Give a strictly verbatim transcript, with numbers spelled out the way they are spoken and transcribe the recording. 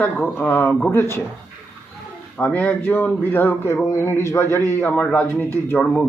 ঘ- আহ, ঘটেছে। আমি একজন বিধায়ক এবং ইংলিশ বাজারেই আমার রাজনীতির জন্ম।